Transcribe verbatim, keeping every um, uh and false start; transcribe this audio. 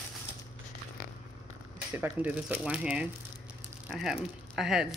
Let's see if I can do this with one hand. I have I had.